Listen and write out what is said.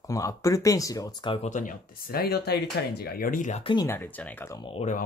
この Apple Pencil を使うことによってスライドタイルチャレンジがより楽になるんじゃないかと思う。俺は。